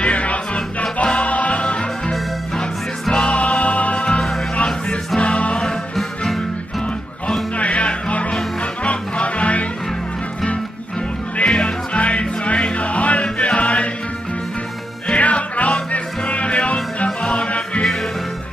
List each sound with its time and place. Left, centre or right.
0.0 s music: left
5.9 s music: centre
7.5 s music: left
11.3 s music: left
15.0 s music: left